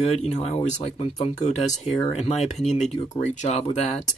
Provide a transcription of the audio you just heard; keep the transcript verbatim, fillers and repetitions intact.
Good. You know, I always like when Funko does hair. In my opinion, they do a great job with that.